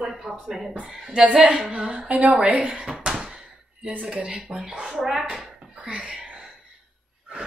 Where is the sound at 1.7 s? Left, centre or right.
Right.